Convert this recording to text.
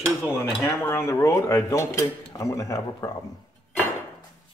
Chisel and a hammer on the road, I don't think I'm going to have a problem.